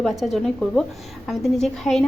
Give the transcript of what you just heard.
বাচ্চার জন্যই করব, আমি তো নিজে খাই না।